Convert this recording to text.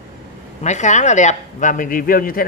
Máy khá là đẹp và mình review như thế.